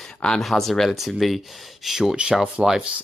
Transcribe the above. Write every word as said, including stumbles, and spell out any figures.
and has a relatively short shelf life.